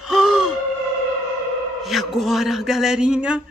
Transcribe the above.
E agora, galerinha?